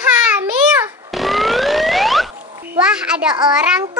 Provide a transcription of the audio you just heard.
Hamil. Wah, ada orang tuh.